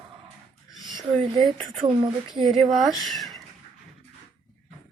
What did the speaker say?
Şöyle tutulmalık yeri var.